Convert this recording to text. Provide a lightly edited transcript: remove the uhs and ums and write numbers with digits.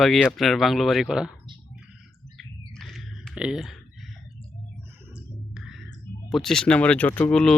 আপনার বাংলো বাড়ি করা। এই 25 নম্বরে যতগুলো।